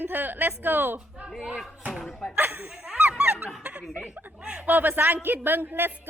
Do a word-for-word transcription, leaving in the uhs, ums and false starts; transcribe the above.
เถอะ Let's go. เว้าภาษาอังกฤษเบิ่ง Let's.